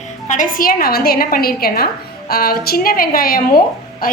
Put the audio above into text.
கடைசியாக நான் வந்து என்ன பண்ணியிருக்கேன்னா, சின்ன வெங்காயமும்